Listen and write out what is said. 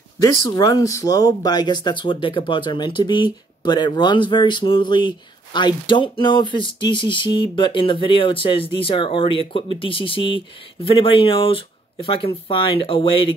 This runs slow, but I guess that's what Decapods are meant to be, but it runs very smoothly. I don't know if it's DCC, but in the video it says these are already equipped with DCC. If anybody knows, if I can find a way to